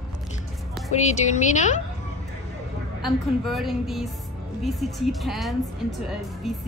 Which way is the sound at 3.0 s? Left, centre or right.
Centre.